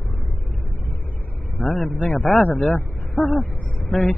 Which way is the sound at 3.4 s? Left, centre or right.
Left.